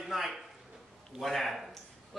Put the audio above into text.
Night, what happened?